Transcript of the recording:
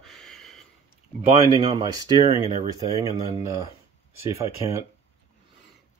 binding on my steering and everything, and then see if I can't